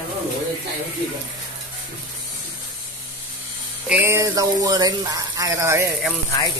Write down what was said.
Cái rau đấy ai người ta thấy em thái.